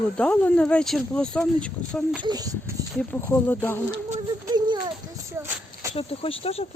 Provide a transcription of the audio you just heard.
Похолодало на вечір, було сонечко, сонечко і похолодало. Не можу піднятися. Що, ти хочеш теж?